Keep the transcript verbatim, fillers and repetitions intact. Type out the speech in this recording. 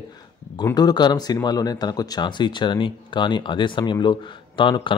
గుంటూరు కారం సినిమాలోనే తనకు ఛాన్స్ ఇచ్చారని, కానీ అదే సమయంలో తాను.